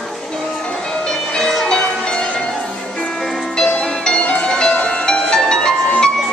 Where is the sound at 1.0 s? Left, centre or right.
Centre.